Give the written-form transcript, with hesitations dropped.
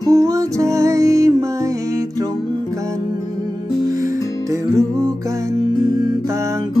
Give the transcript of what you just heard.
หัวใจ ไม่ตรงกัน แต่รู้กันต่าง